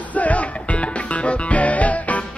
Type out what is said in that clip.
Self.